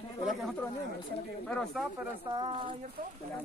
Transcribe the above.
Es la que nosotros venimos, esa es la que Pero está abierto.